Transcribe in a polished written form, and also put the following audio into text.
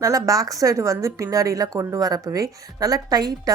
நல்லா back side வந்து பின்னாடியெல்லாம் கொண்டு வரப்பவே நல்லா டைட்டாக.